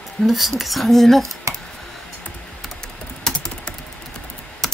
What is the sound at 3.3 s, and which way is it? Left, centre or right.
Typing, centre.